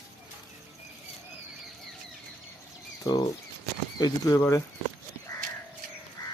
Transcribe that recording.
তো এই দুটো এবারে।